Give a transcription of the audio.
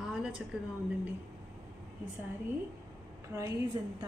చాలా చక్కగా ఉందండి ఈ శారీ. ప్రైస్ ఎంత?